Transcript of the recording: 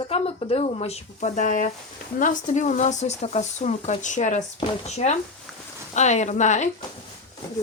Рюкзаками подивимося, що попадає. На столі у нас ось така сумка через плече. Air Nike.